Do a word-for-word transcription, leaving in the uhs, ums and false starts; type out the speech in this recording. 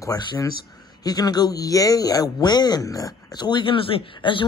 Questions. He's gonna go, yay, I win. That's all he's gonna say. That's the